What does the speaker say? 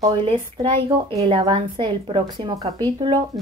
Hoy les traigo el avance del próximo capítulo.